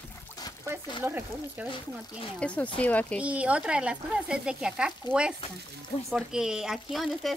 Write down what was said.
Pues los recursos que a veces uno tiene, ¿va? Eso sí, va que. Y otra de las cosas es de que acá cuesta, porque aquí donde ustedes